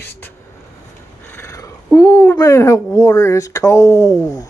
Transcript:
Ooh, man, that water is cold.